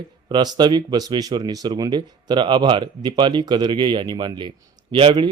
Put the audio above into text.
प्रास्ताविक बसवेश्वर निसरगुंडे तर आभार दीपाली कदरगे यांनी मानले. यावेळी.